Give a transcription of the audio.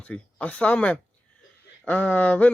А саме, ви